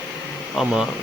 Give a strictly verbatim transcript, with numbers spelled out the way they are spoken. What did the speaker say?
Ama